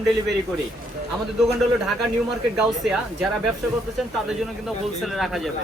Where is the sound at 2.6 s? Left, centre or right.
Centre.